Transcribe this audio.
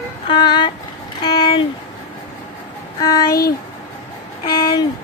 R N I N.